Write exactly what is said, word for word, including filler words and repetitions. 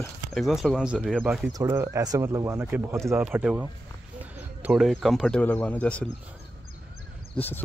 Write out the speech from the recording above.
Exhaust लगवाना ज़रूरी है, बाकी थोड़ा ऐसे मत लगवाना कि बहुत ही ज़्यादा फटे हुए हो, थोड़े कम फटे हुए लगवाना, जैसे जिससे।